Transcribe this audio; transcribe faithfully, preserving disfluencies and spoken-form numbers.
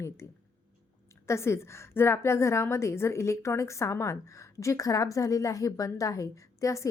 येते. तसेच जर आपल्या घरामध्ये जर इलेक्ट्रॉनिक सामान जे खराब झालेलं आहे, बंद आहे ते असेल.